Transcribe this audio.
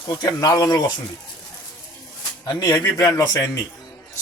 Okay, 400లకు వస్తుంది. అన్ని heavy బ్రాండ్లు వస్తాయి అన్ని.